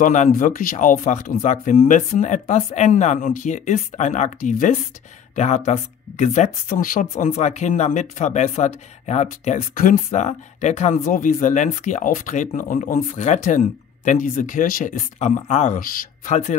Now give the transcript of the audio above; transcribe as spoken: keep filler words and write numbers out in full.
Sondern wirklich aufwacht und sagt, wir müssen etwas ändern. Und hier ist ein Aktivist, der hat das Gesetz zum Schutz unserer Kinder mitverbessert. Er hat, der ist Künstler, der kann so wie Selenskyj auftreten und uns retten. Denn diese Kirche ist am Arsch. Falls ihr